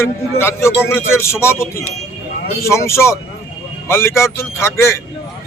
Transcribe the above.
জাতীয় কংগ্রেসের সভাপতি সংসদ মল্লিকার্জুন খাড়গে।